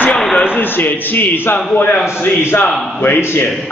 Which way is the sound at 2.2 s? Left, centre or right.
Left.